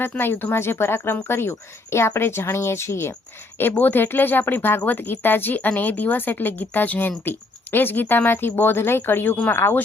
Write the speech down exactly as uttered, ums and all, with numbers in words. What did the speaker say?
યુદ્ધમાં જે પરાક્રમ કર્યું એ આપણે જાણીએ છીએ. એ બોધ એટલે જ આપણી ભાગવત ગીતાજી અને એ દિવસ એટલે ગીતા જયંતિ. એ જ ગીતામાંથી બોધ લઈ કળિયુગમાં આવું.